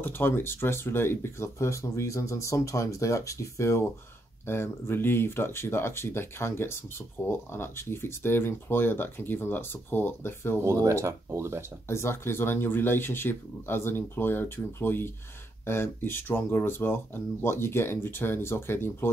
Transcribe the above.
The time it's stress related because of personal reasons, and sometimes they actually feel relieved actually that actually they can get some support, and actually if it's their employer that can give them that support, they feel all the better, all the better. Exactly. So then your relationship as an employer to employee is stronger as well, and what you get in return is, okay, the employee.